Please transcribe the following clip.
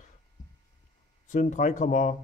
Sind 3,